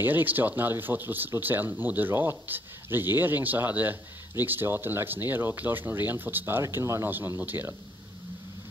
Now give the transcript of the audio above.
Riksteatern. Hade vi fått, låt säga, en moderat regering så hade Riksteatern lagts ner och Lars Norén fått sparken, var det någon som har noterat.